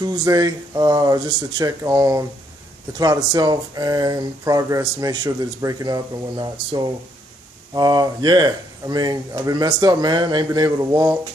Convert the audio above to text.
Tuesday, just to check on the clot itself and progress to make sure that it's breaking up and whatnot. So, yeah, I mean, I've been messed up, man. I ain't been able to walk.